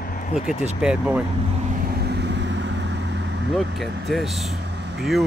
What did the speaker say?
Look at this bad boy. Look at this beauty.